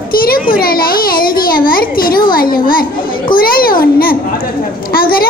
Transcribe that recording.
திருக்குறளை எழுதியவர் திருவள்ளுவர். குறள் 1. அகர.